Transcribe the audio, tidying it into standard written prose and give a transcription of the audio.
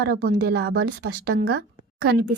పొందే లాభాలు స్పష్టంగా కనిపిస్తాయి.